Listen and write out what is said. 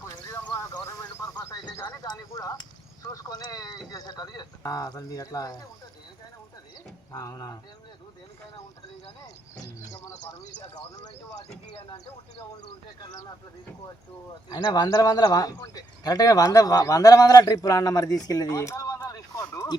Indiramma government purpose అయితే కానీ దాన్ని కూడా చూసుకొని ఇది చేసేటట్టు చేస్తాం. అసలు మీరు ఎట్లా? ఉంటుంది, దేనికైనా ఉంటుంది. అవునా? ఏం లేదు, దేనికైనా ఉంటుంది. కానీ ఇక మన పర్మిషన్ గవర్నమెంట్ వాటికి అని అంటే ఉట్టిగా ఉండి ఉంటే ఎక్కడన్నా అట్లా తీసుకోవచ్చు. అయినా వందల వందల ఉంటే కరెక్ట్గా వందల వందల ట్రిప్పులు అన్న మరి తీసుకెళ్ళేది. వందలు వందలు తీసుకోవద్దు.